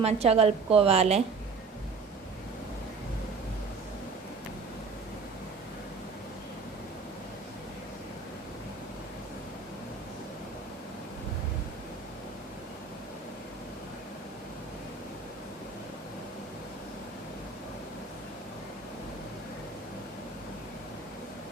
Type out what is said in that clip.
మంచిగా కలుపుకోవాలి.